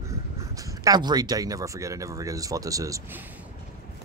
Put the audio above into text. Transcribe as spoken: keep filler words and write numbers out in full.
Every day, never forget it, never forget is what this is.